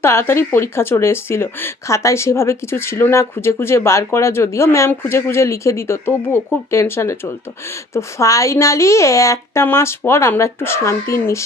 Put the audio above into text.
তাড়াতাড়ি পরীক্ষা চলে এসেছিলো। খাতায় সেভাবে কিছু ছিল না, খুঁজে খুঁজে বার করা, যদিও ম্যাম খুঁজে খুঁজে লিখে দিত, তবুও খুব টেনশানে চলতো। তো ফাইনালি একটা মাস পর আমরা একটু শান্তির।